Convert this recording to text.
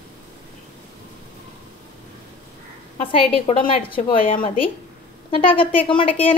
ആ സൈഡിൽ കൂടെ ഒന്ന് അടിച്ചു പോയാൽ മതി. എന്നിട്ട് അകത്തേക്ക് മടക്കി ഞാൻ